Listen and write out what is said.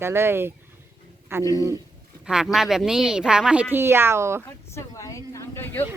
ก็เลย อันผากมาแบบนี้ผากมาให้เที่ยว สวยนางเยอะ.